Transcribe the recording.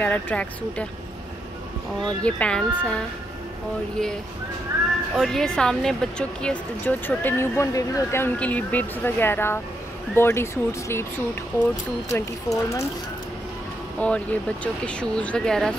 प्यारा track suit है और ये पैंट्स हैं और ये सामने बच्चों की जो छोटे new born babies होते हैं उनके लिए बिब्स वगैरह, body suit, sleep suit 4 to 24 months। और ये बच्चों के शूज़ वगैरह।